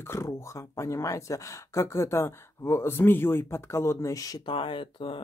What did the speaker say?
Свекруха, понимаете, как это змеей подколодной считает.